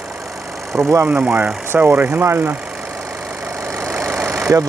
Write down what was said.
Проблем немає. Все оригінальне. Я